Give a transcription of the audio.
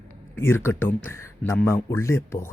இருக்கட்டும், நம்ம உள்ளே போகலாம்.